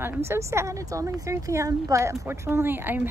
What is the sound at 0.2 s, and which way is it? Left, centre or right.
Speech, centre.